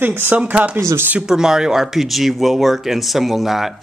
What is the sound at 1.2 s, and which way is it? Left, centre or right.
A man's voice, centre.